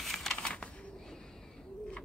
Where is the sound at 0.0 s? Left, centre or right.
Centre.